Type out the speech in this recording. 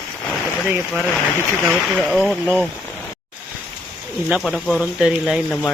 மற்றபடி இங்கே பாருங்க, அடித்து கவுத்து. ஓ நோ, என்ன பண்ண போகிறோன்னு தெரியல. இந்த மழை.